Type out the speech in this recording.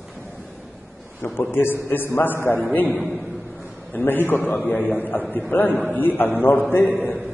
No, porque es más caribeño. En México todavía hay altiplano y al norte.